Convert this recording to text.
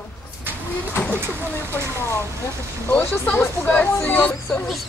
Ну, я не хочу, чтобы он ее поймал. Я хочу. Он сейчас сам испугается ее.